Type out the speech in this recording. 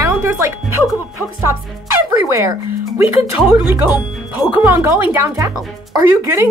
There's like PokéStops everywhere. We could totally go Pokémon going downtown. Are you kidding?